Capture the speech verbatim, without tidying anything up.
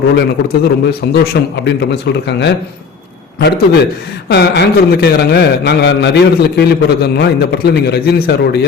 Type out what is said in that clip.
Role எனக்கு கொடுத்தது ரொம்ப சந்தோஷம் அப்படின்ற மாதிரி சொல்லியிருக்காங்க. அடுத்தது ஆங்கர் வந்து கேட்குறாங்க, நாங்கள் நிறைய இடத்துல கேள்விப்படுறதுன்னா இந்த படத்தில் நீங்கள் ரஜினி சாரோடைய.